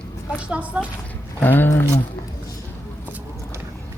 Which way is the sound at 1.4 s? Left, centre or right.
Left.